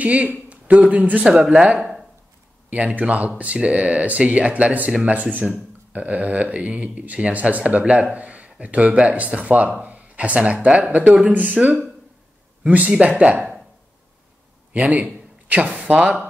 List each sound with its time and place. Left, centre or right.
0.0 s speech: right; by 2.0 s centre
2.7 s speech: right
14.7 s a sound: right
15.9 s speech: right